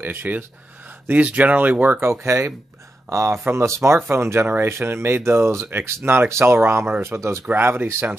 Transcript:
Issues. These generally work okay. From the smartphone generation, it made those, not accelerometers, but those gravity sensors.